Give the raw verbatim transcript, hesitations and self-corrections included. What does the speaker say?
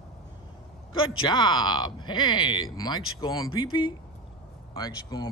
Good job. Hey, Mike's going pee-pee. Mike's going.